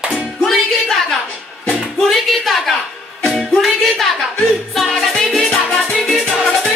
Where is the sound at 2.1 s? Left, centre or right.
Centre.